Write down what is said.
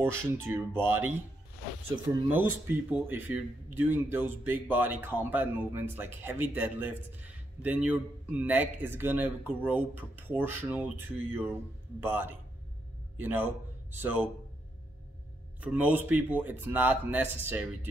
To your body. So for most people, if you're doing those big body compound movements like heavy deadlifts, then your neck is gonna grow proportional to your body, you know? So for most people, it's not necessary to